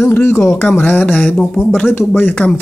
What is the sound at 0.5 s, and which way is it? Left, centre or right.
Speech, left.